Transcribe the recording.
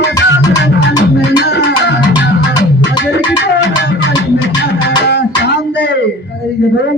மதுரைக்கு போனா. சாந்தே.